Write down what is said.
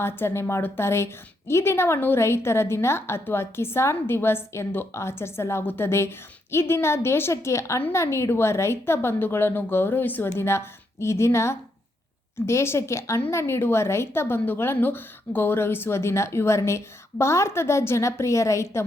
ಆಚರಣೆ ಮಾಡುತ್ತಾರೆ. ಈ ದಿನವನ್ನು ರೈತರ ದಿನ ಅಥವಾ ಕಿಸಾನ್ ದಿವಸ್ ಎಂದು ಆಚರಿಸಲಾಗುತ್ತದೆ. ಈ ದಿನ ದೇಶಕ್ಕೆ ಅನ್ನ ನೀಡುವ ರೈತ ಬಂಧುಗಳನ್ನು ಗೌರವಿಸುವ ದಿನ. ಈ ದಿನ ದೇಶಕ್ಕೆ ಅನ್ನ ನೀಡುವ ರೈತ ಬಂಧುಗಳನ್ನು ಗೌರವಿಸುವ ದಿನ. ವಿವರಣೆ: ಭಾರತದ ಜನಪ್ರಿಯ ರೈತ.